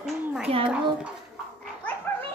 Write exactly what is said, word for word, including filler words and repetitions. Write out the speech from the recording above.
Oh my God.